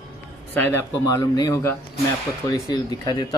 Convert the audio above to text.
शायद आपको मालूम नहीं होगा, मैं आपको थोड़ी सी दिखा देता।